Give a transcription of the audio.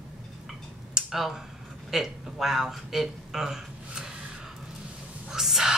Oh, wow.